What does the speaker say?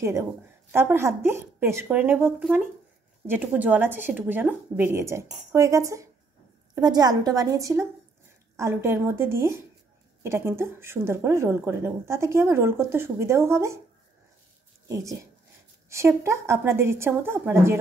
দেবো। তারপর হাত দিয়ে প্রেস করে নেব একটুখানি, যেটুকু জল আছে সেটুকু যেন বেরিয়ে যায়। হয়ে গেছে। এবার যে আলুটা বানিয়েছিলাম আলুটা এর মধ্যে দিয়ে এটা কিন্তু সুন্দর করে রোল করে নেব। তাতে কী হবে, রোল করতে সুবিধাও হবে। এই যে শেপটা আপনাদের ইচ্ছা মতো আপনারা যে